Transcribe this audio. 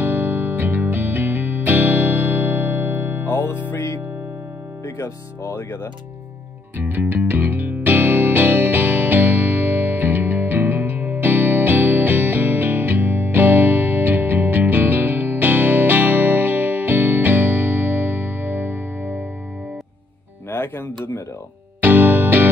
All the three pickups all together. Neck and the middle.